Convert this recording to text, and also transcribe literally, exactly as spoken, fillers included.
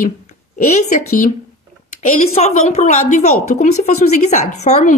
Esse aqui, eles só vão pro lado e voltam, como se fosse um zigue-zague. Formam